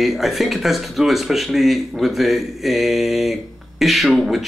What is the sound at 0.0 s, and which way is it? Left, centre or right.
Speech, centre.